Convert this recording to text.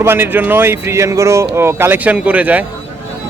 কোরবানির জন্য এই ফ্রিজিয়ান গরু কালেকশন করে যায়।